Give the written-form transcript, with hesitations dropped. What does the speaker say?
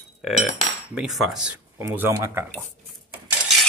É bem fácil como usar o macaco.